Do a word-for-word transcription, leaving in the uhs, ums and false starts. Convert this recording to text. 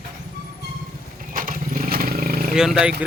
Hyundai.